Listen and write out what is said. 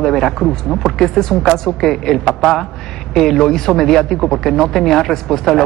De Veracruz, ¿no? Porque este es un caso que el papá lo hizo mediático porque no tenía respuesta a la